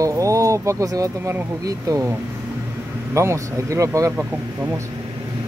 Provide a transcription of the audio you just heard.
Oh, Paco se va a tomar un juguito. Vamos, hay que irlo a pagar, Paco. Vamos.